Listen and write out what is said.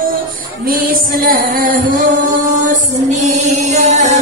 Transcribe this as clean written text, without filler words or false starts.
Misla husnika.